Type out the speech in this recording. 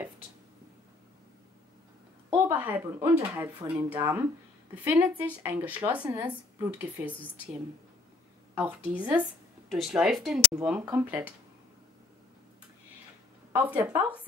Oberhalb und unterhalb von dem Darm befindet sich ein geschlossenes Blutgefäßsystem. Auch dieses durchläuft den Wurm komplett. Auf der Bauchseite